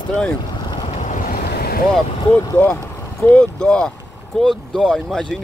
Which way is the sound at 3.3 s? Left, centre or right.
Centre.